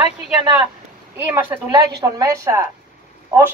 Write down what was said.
Για να είμαστε τουλάχιστον μέσα ως